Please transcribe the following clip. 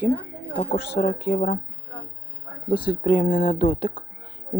Також 40 євро. Досить приємний на дотик.